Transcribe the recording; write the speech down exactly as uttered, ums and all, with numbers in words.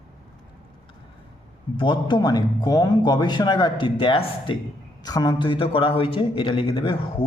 বর্তমানে গম গবেষণাগারটি ড্যাশতে স্থানান্তরিত করা হয়েছে, এটা লিখে দেবে।